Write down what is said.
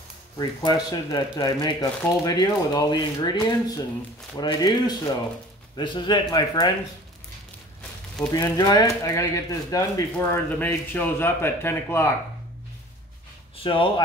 Requested that I make a full video with all the ingredients and what I do, so this is it, my friends. Hope you enjoy it. I gotta get this done before the maid shows up at 10 o'clock. So.